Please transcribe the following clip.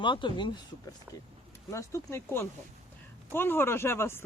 Ароматом він суперський. Наступний Конго. Конго рожева.